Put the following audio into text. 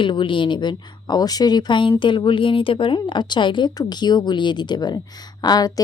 বুলিয়ে নেবেন। অবশ্যই রিফাইন তেল বুলিয়ে নিতে পারেন, আর চাইলে একটু ঘিও বুলিয়ে দিতে পারেন। আর।